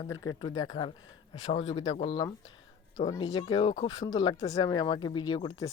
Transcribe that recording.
আপনাদেরকে একটু দেখার সহযোগিতা করলাম। তো নিজেকেও খুব সুন্দর লাগতেছে, আমি আমাকে ভিডিও করতেছি।